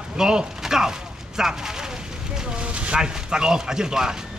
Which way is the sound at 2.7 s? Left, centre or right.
Centre.